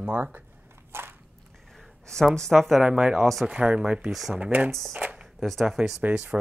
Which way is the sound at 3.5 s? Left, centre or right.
Right.